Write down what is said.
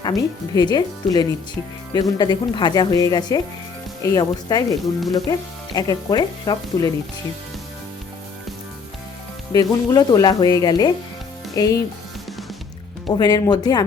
আমি ভেজে তুলে নিচ্ছি। বেগুনটা দেখুন ভাজা হয়ে গেছে। এই অবস্থায় বেগুনগুলোকে এক এক করে সব তুলে নিচ্ছি। বেগুনগুলো তোলা হয়ে গেলে এই ওভেনের মধ্যে আমি